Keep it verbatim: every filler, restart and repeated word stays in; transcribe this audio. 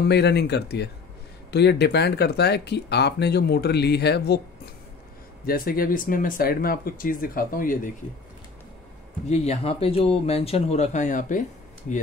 में ही रनिंग करती है। तो ये डिपेंड करता है कि आपने जो मोटर ली है वो, जैसे कि अभी इसमें मैं साइड में आपको एक चीज़ दिखाता हूँ, ये देखिए, ये यहाँ पे जो मेंशन हो रखा है यहाँ पे, ये।